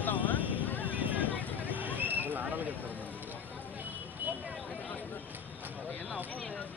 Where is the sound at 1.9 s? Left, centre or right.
Right.